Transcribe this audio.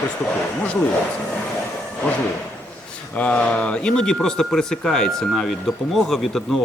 Приступили. Можливо це. Можливо. Іноді просто пересикається навіть допомога від одного.